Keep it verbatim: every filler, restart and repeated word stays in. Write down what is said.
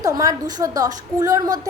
তোমার দুশো দশ। কুলোর মধ্যে।